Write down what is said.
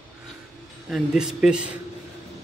And this space.